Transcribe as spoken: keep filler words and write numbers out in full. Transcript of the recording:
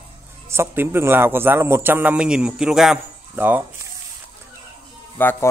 Sóc tím rừng Lào có giá là một trăm năm mươi nghìn một ki lô gam. Đó. Và còn